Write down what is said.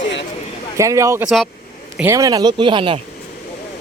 แคนเวลกระสอบแหมาในนั้นรถกูอยู่หันน่ะ